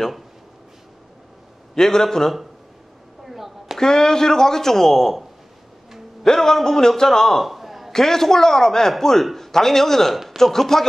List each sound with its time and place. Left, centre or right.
1.8 s a man's voice: centre
3.3 s a sound: centre
3.8 s speech: left
6.2 s speech: centre
7.4 s a sound: centre
7.9 s speech: centre
9.2 s speech: centre